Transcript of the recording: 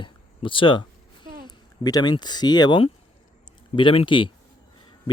বুঝছো? Vitamin C এবং vitamin কি?